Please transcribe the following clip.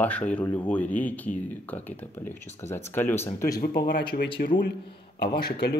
Вашей рулевой рейки, как это полегче сказать, с колесами. То есть вы поворачиваете руль, а ваши колеса